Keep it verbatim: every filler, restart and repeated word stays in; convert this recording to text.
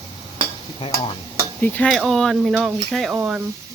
พริกไทยอ่อน พริกไทยอ่อนพี่น้องพริกไทยอ่อน